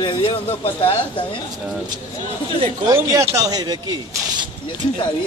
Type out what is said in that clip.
Le dieron dos patadas también. Claro. Aquí ha estado jefe, aquí. Y eso está bien.